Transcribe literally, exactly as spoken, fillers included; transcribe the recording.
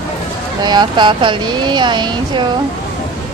Daí a Tata ali, a Angel.